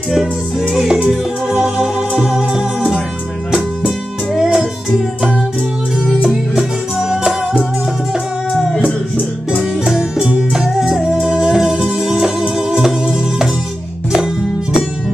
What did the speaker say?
Es mío, es el amor mío y de tu perdón.